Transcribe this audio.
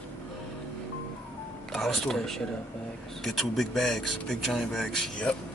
Dollar store. That shit up, bags. Get two big bags, big giant bags. Yep.